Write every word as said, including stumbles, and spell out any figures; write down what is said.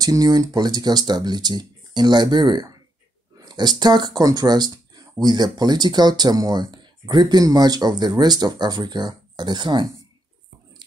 Continuing political stability in Liberia, a stark contrast with the political turmoil gripping much of the rest of Africa at the time.